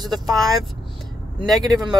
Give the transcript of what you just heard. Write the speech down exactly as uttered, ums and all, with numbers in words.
Are the five negative emotions.